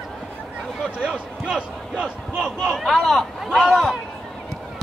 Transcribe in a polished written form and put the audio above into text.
Ajmo Koča, još, još, još, go, go! Alo, alo!